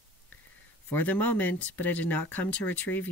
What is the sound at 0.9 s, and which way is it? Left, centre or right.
Speech, centre.